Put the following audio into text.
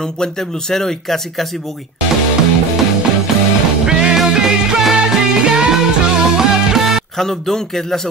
Un puente blusero y casi casi boogie. Hound of Doom, que es la